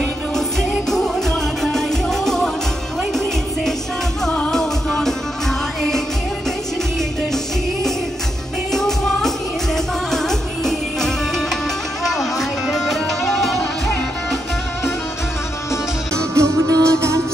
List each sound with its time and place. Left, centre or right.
0.6 s music: centre
4.3 s music: centre
8.7 s music: centre
16.3 s music: right